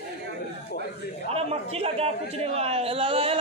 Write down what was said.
अरे मक्खी लगा, कुछ नहीं हुआ है।